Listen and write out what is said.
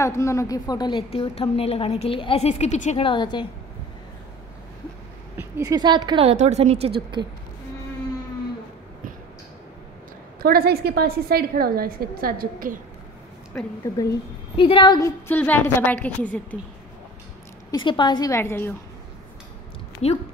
तुम दोनों की फ़ोटो लेती हूँ थंबनेल लगाने के लिए। ऐसे इसके पीछे खड़ा हो जाता है, इसके साथ खड़ा हो जा, थोड़ा सा नीचे झुक के, थोड़ा सा इसके पास इस साइड खड़ा हो जा, इसके साथ झुक के। अरे ये तो गई, इधर आओगी, चल बैठ जा, बैठ के खींच देती हूँ। इसके पास ही बैठ जाइयो। यू।